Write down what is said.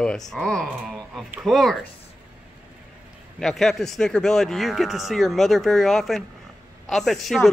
Us. Oh, of course. Now, Captain Snookerbella, do you get to see your mother very often? I bet she would